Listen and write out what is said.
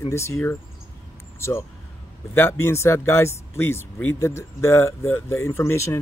in this year. So with that being said, guys, please read the information.